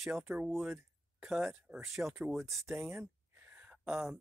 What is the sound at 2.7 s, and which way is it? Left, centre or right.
Speech, right.